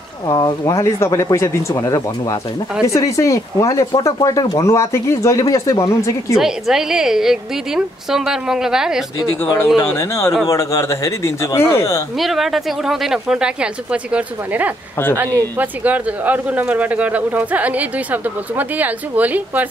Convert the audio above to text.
उहाँले चाहिँ तपाईँले पैसा दिन्छु भनेर भन्नुभएको छ होइन? यसरी चाहिँ उहाँले पटक पटक भन्नुभएको थियो कि जहिले पनि यस्तै भन्नुहुन्छ कि के हो? जहिले एक दुई दिन सोमबार मङ्गलबार दिदीकोबाट उठाउँदैन, अरूकोबाट गर्दाखेरि दिन्छु भन्छ। मेरोबाट चाहिँ उठाउँदैन, फोन राखिहाल्छु पछि गर्छु भनेर, अनि पछि गर्दा अर्को नम्बरबाट गर्दा उठाउँछ, अनि यही दुई शब्द बोल्छु, म दिइहाल्छु भोलि।